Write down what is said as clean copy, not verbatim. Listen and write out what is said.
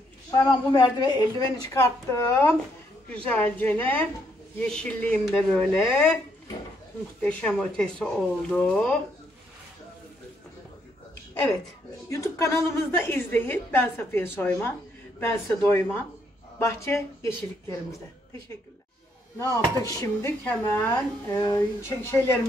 Hemen bu merdiven eldiveni çıkarttım. Güzelce ne? Yeşilliğim de böyle muhteşem ötesi oldu. Evet, YouTube kanalımızda izleyin. Ben Safiye Soyman. Ben size doymam. Bahçe yeşilliklerimizde. Teşekkürler. Ne yaptık şimdi? Hemen şeylerimizi.